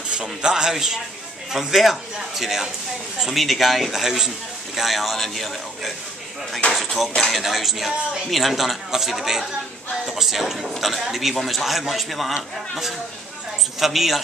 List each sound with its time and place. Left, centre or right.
0.1 s a man's voice: right; by 12.4 s centre
13.7 s a man's voice: centre